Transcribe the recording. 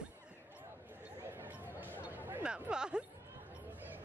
Not pause.